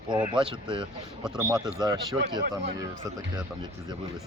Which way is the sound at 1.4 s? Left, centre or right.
Centre.